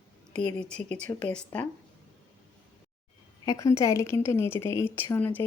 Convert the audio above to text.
দিয়ে দিচ্ছি কিছু পেস্তা। এখন চাইলে কিন্তু নিজেদের ইচ্ছে অনুযায়ী।